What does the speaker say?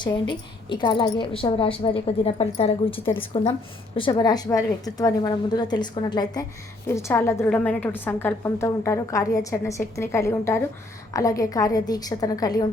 చేయండి. ఇక అలాగే వృషభ రాశి వారి యొక్క దిన ఫలితాల గురించి తెలుసుకుందాం. వృషభ రాశి వారి వ్యక్తిత్వాన్ని మనం ముందుగా తెలుసుకున్నట్లయితే వీరు చాలా దృఢమైనటువంటి సంకల్పంతో ఉంటారు. కార్యాచరణ శక్తిని కలిగి ఉంటారు. అలాగే కార్యదీక్షతను కలిగి ఉంటారు.